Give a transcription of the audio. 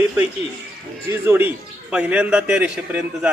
पैकी जी जोडी पहिल्यांदा त्या रेषेपर्यंत.